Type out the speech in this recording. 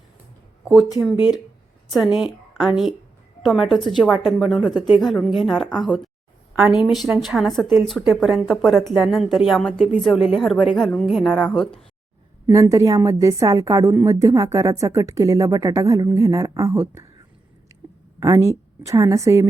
कोथिंबीर, चणे आणि टोमॅटोचं जे वाटण बनवलं होतं ते घालून घेणार आहोत. आणि मिश्रण छान असं तेल सुटेपर्यंत परतल्यानंतर यामध्ये भिजवलेले हरभरे घालून घेणार आहोत. नंतर यामध्ये साल काढून मध्यम आकाराचा कट केलेला बटाटा घालून घेणार आहोत आणि छान असं हे.